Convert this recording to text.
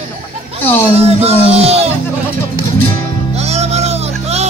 Oh, no.